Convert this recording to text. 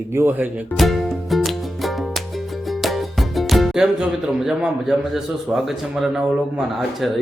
ગયો હે કે. કેમ છો મિત્રો? મજામાં મજામાં જશો? સ્વાગત છે મારા નવા વ્લોગમાં. અને આજ છે.